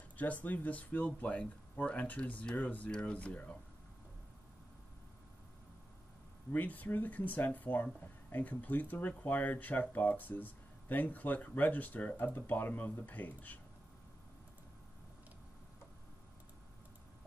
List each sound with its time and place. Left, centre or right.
0.2 s speech: left
6.5 s speech: left